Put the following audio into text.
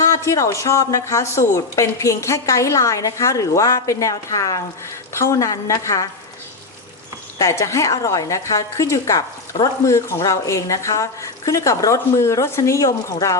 าติที่เราชอบนะคะ สูตรเป็นเพียงแค่ guideline นะคะ หรือว่าเป็นแนวทางเท่านั้นนะคะ แต่จะให้อร่อยนะคะ ขึ้นอยู่กับรสมือของเราเองนะคะ ขึ้นอยู่กับรสมือรสนิยมของเรา